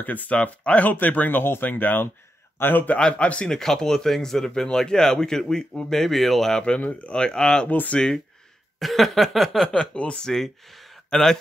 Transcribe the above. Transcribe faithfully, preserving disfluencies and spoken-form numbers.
Stuff. I hope they bring the whole thing down. I hope that I've I've seen a couple of things that have been like, yeah, we could, we maybe it'll happen. Like, uh, we'll see. We'll see. And I